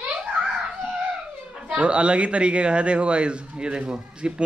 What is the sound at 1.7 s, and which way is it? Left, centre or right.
Speech, right.